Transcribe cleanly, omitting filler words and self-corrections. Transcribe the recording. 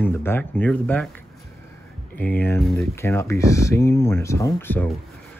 The back, near the back, and it cannot be seen when it's hung. So